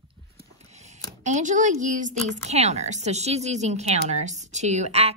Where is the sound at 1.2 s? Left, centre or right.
Right.